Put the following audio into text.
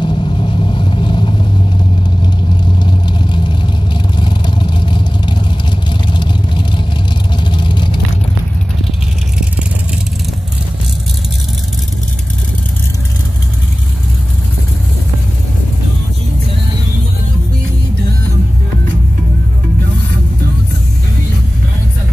(no speech)